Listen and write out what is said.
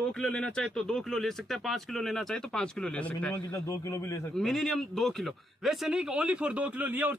2 kilo लेना चाहे तो 2 किलो ले सकता है, 5 किलो लेना चाहे तो 5 किलो ले सकता है। मिनिमम कितना? 2 किलो भी ले सकते हैं। Minimum 2 kilo. वैसे नहीं कि only for 2 kilo लिया और।